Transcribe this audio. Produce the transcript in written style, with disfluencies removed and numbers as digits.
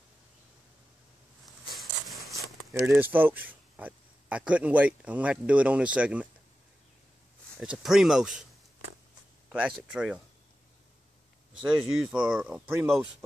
Here it is, folks. I couldn't wait. I'm gonna have to do it on this segment. It's a Primos Classic Trail. It says used for a Primos.